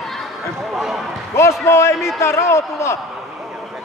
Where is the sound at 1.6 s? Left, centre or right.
Left.